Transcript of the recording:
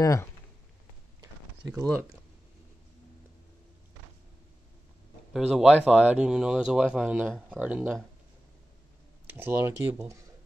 Yeah. Take a look. There's a Wi-Fi. I didn't even know there's a Wi-Fi in there. Card in there. It's a lot of cables.